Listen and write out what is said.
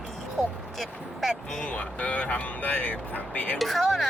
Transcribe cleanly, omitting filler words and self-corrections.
6 7 8 ปี มั่วเธอทำได้3 ปีเอง เขาอะนะ